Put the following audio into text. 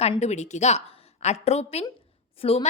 കണ്ടുപിടിക്കുക. അട്രോപ്പിൻ,